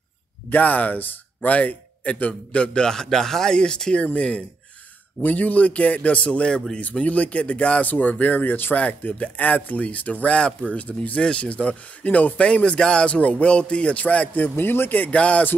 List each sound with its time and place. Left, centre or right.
0.5 s speech: left; by 4.0 s centre
4.0 s speech: left
6.8 s speech: left
12.5 s speech: left
15.0 s speech: left